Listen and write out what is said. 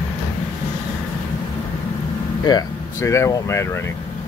Yeah, see, that won't matter any.